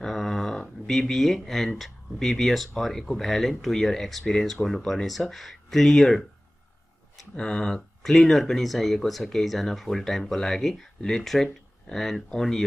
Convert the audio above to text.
BBA and BBS or equivalent, 2 year experience गर्नुपर्नेछ। Cleaner पनि चाहिएको छ केहीजना फुल टाइमको लागि। Literate and own.